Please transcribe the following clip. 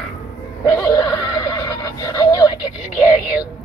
I knew I could scare you.